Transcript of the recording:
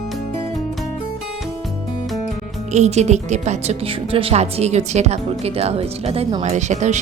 এই যে দেখতে পাচ্ছ কি সুন্দর সাজিয়ে গুছিয়ে ঠাকুরকে দেওয়া হয়েছিল, তাই তোমাদের সাথেও।